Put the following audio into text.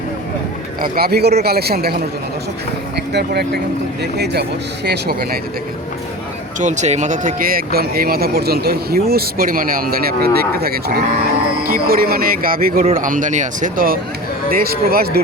গাভী গরুর কালেকশন দেখানোর জন্য। দর্শক, একটার পর একটা কিন্তু দেখেই যাব, শেষ হবে না। এই যে দেখেন চলছে এই মাথা থেকে একদম এই মাথা পর্যন্ত হিউজ পরিমাণে আমদানি। আপনারা দেখতে থাকেন শুধু কি পরিমাণে গাভী গরুর আমদানি আছে। তো দেশ প্রবাস দূর।